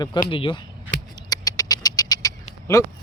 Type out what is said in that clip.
કરી દીજો. હલો.